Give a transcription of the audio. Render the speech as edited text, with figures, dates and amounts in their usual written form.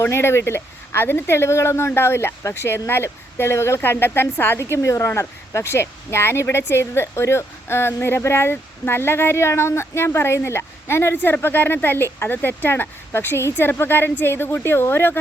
ടോണിയുടെ വീട്ടിൽ. അതിന് തെളിവുകളൊന്നും ഉണ്ടാവില്ല. പക്ഷേ എന്നാലും തെളിവുകൾ കണ്ടെത്താൻ സാധിക്കും your honour. പക്ഷേ ഞാനിവിടെ ചെയ്തത് ഒരു നിരപരാധി നല്ല കാര്യമാണോ എന്ന് ഞാൻ പറയുന്നില്ല. ഞാനൊരു ചെറുപ്പക്കാരനെ തല്ലി, അത് തെറ്റാണ്. പക്ഷേ ഈ ചെറുപ്പക്കാരൻ ചെയ്തു കൂട്ടിയ ഓരോ